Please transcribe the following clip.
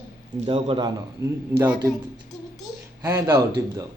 দাও, কটা আনো। দাও টিপ। হ্যাঁ, দাও, টিপ দাও।